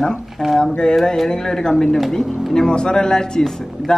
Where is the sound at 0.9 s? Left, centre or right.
Centre.